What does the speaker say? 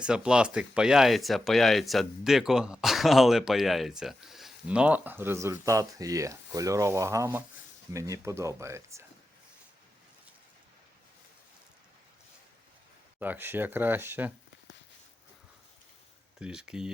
Пластик паяється, паяється дико, але паяється. Но результат є. Кольорова гама мені подобається. Так, ще краще. Трішки є.